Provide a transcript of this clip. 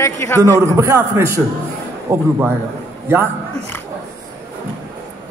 De nodige begrafenissen oproepbaar. Ja.